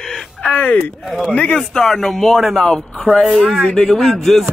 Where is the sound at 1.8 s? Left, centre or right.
Centre.